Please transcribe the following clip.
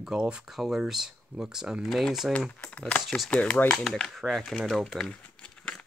Golf colors. Looks amazing. Let's just get right into cracking it open.